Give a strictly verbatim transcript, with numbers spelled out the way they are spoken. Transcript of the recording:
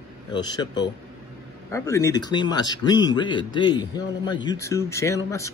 El Cheapo. I really need to clean my screen red day. Y'all on my YouTube channel, my